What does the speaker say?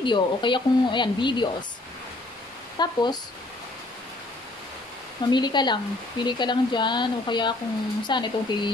O kaya kung, ayan, videos. Tapos, mamili ka lang. Pili ka lang dyan. O kaya kung saan itong